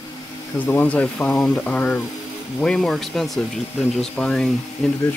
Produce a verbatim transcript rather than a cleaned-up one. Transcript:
because the ones I've found are way more expensive than just buying individual.